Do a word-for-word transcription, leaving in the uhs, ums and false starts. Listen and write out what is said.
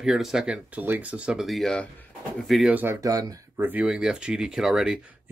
Here in a second to links of some of the uh, videos I've done reviewing the F G D kit already.